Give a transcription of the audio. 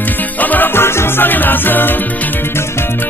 Obodo kwuchi nsọ gị n'azụ.